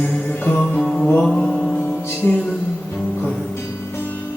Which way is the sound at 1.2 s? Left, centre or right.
Centre.